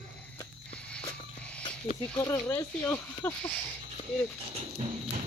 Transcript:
Y sí corre recio. Miren.